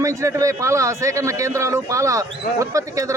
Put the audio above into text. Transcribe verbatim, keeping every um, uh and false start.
సంబంధించినటువంటి పాల సేకరణ కేంద్రాలు, పాల ఉత్పత్తి కేంద్రాలు.